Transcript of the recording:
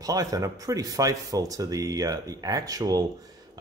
Python are pretty faithful to the actual